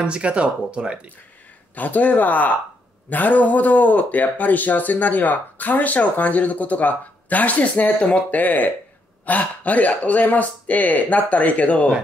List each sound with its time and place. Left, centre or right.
0.0 s speech: right
1.8 s speech: left